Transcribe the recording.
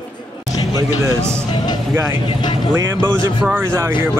Look at this. We got Lambos and Ferraris out here, but